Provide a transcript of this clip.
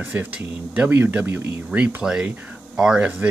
15 WWE Replay RF.